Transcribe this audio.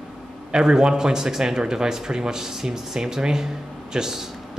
Every 1.6 Android device pretty much seems the same to me. Just